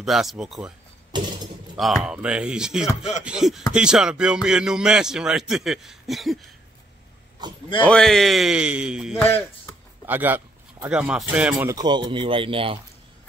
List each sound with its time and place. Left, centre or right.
0.0 s speech: centre
1.1 s a sound: centre
1.8 s speech: centre
7.8 s speech: centre
9.2 s speech: centre
10.0 s speech: centre
11.7 s speech: centre